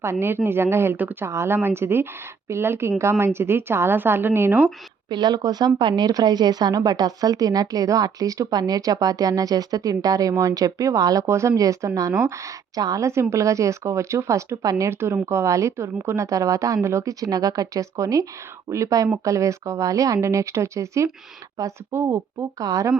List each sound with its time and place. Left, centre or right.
0.0 s a woman's voice: right
5.0 s a woman's voice: right
14.8 s a woman's voice: right